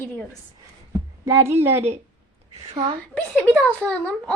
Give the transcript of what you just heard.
Gidiyoruz. Lari lari. Şu an Bir daha soralım.